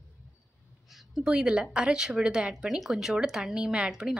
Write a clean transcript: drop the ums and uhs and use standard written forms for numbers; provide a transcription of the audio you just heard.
இப்போ இதில் அரைச்ச விழுதை ஆட் பண்ணி கொஞ்சோடு தண்ணியுமே ஆட் பண்ணி.